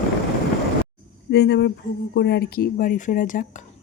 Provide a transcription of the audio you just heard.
দেন আবার ভু ভু করে আর কি বাড়ি ফেরা যাক।